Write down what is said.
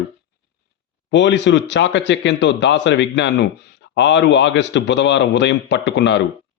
పోలీసులు చాకచక్యంతో దాసరి విజ్ఞాన్ను 6 ఆగస్టు బుధవారం ఉదయం పట్టుకున్నారు.